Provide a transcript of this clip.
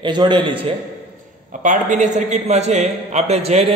એ જોડેલી છે. આ પાર્ટ બીની સર્કિટમાં છે આપણે જે.